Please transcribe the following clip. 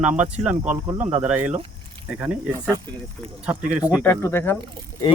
Number ছিল, আমি call করলাম, দাদারা এলো এখানে এসে সাপটিকে পুকুরটা একটু দেখান।